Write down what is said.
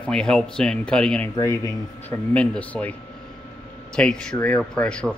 Definitely helps in cutting and engraving tremendously. Takes your air pressure